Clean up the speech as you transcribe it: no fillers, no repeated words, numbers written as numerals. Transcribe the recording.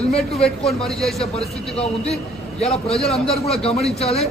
హెల్మెట్లు పెట్టుకొని మరీ చేసే పరిస్థితిగా ఉంది. ఇలా ప్రజలందరూ కూడా గమనించాలి.